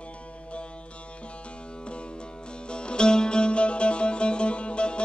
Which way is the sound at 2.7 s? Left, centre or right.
Left.